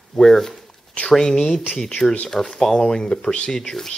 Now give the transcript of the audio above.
Where trainee teachers are following the procedures.